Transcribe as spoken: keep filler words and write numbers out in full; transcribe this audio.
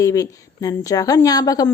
செய்வேன். நன்றாக ஞாபகம்.